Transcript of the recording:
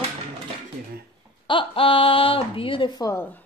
Uh-oh, beautiful.